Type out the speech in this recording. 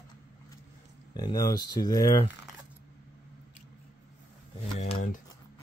And those two there. And